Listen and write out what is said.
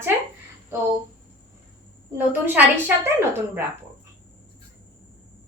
তো নতুন শাড়ির সাথে নতুন ব্রা পরবো।